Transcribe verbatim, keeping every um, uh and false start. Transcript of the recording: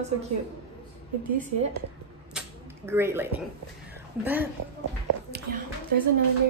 So cute. Do you see it? Great lighting. But yeah, there's another mirror.